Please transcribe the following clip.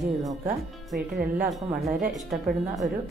ചെയ്ത് നോക്കുക. വീട്ടിലെല്ലാവർക്കും വളരെ ഇഷ്ടപ്പെടുന്ന ഒരു